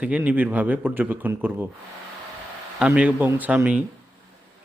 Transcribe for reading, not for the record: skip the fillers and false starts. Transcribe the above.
থেকে নিবিড়ভাবে পর্যবেক্ষণ করব। আমি এবং স্বামী।